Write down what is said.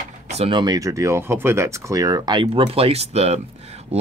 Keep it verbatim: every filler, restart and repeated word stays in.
So no major deal. Hopefully that's clear. I replaced the